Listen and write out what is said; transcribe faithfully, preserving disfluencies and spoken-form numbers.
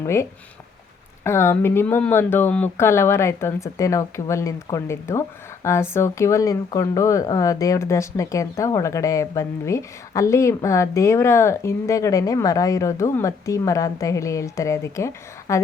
Minimum ಒಂದು ಮುಕ್ಕಾಲು hour ಆಯಿತು ಅನಿಸುತ್ತೆ ನಾವು ಕ್ಯೂವಲ್ಲಿ ನಿಂತ್ಕೊಂಡಿದ್ದು. ಸೊ ಕ್ಯೂವಲ್ಲಿ ನಿಂತ್ಕೊಂಡು ದೇವ್ರ ದರ್ಶನಕ್ಕೆ ಅಂತ ಒಳಗಡೆ ಬಂದ್ವಿ. ಅಲ್ಲಿ ದೇವರ ಹಿಂದೆಗಡೆನೆ ಮರ ಇರೋದು, ಮತ್ತಿ ಮರ ಅಂತ ಹೇಳಿ ಹೇಳ್ತಾರೆ ಅದಕ್ಕೆ.